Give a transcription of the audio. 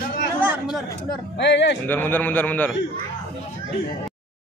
Mundur, mundur, mundur. Mundur, mundur, mundur, mundur.